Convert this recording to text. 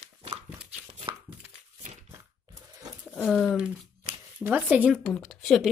21 пункт. Все,